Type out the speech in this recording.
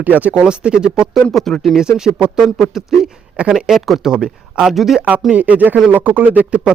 আছে, কলেজ থেকে যে প্রত্যয়নপত্রটি নিয়েছেন সেই প্রত্যয়নপত্রটি এখানে অ্যাড করতে হবে। আর যদি আপনি এই যে এখানে লক্ষ্য করলে দেখতে